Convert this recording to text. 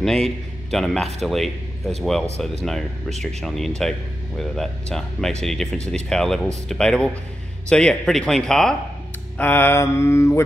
Need. Done a MAF delete as well, so there's no restriction on the intake. Whether that makes any difference at this power level is debatable. So yeah, pretty clean car. We're